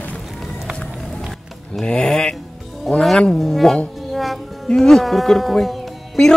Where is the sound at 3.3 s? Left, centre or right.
Centre.